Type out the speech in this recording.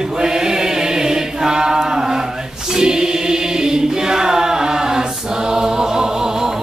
悔改，信耶稣。